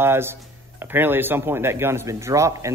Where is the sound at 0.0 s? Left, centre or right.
Centre.